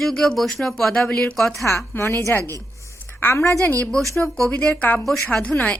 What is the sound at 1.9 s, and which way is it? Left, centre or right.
A woman's voice, left.